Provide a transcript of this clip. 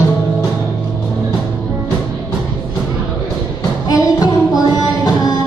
El tiempo de alejar.